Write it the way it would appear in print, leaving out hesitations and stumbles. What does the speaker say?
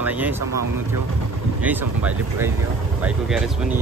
मलाई यहीँसम्म आउनु थियो, यहीँसम्म भाइले पुऱ्याइदियो। भाइको ग्यारेज पनि।